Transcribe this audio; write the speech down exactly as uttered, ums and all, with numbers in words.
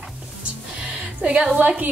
So I got lucky.